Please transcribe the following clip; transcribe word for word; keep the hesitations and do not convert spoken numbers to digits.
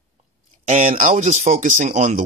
And I was just focusing on the